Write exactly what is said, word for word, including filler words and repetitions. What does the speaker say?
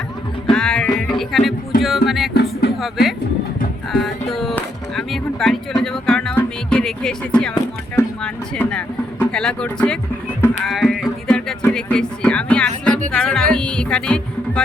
আর এখানে পুজো মানে এখন শুরু হবে। তো আমি এখন বাড়ি চলে যাব, কারণ আমার মেয়েকে রেখে এসেছি, আমার মনটা মানছে না, খেলা করছে, আর দিদার কাছে রেখে এসেছি। আমি আসলাম কারণ আমি এখানে।